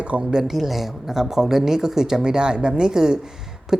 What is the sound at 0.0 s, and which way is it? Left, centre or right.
Speech, right.